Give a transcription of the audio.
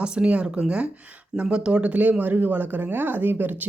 வாசனையாக இருக்குங்க. நம்ம தோட்டத்திலே மருகு வளர்க்குறோங்க, அதையும் பறித்து.